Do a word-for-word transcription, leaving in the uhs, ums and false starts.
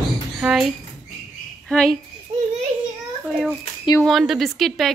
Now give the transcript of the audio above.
Hi hi. ಅಯ್ಯೋ, you want the biscuit pack?